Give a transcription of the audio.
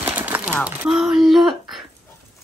Wow. Oh, look.